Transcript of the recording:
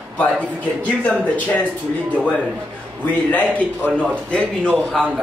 But if you can give them the chance to lead the world, we like it or not, there will be no hunger.